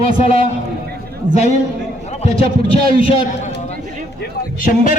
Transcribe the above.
प्रवासाला जाईल, त्याच्या पुढच्या आयुष्यात 100.